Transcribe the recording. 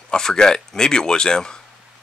I forget. Maybe it was M.